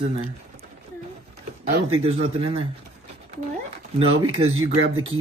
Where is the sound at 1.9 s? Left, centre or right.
Centre.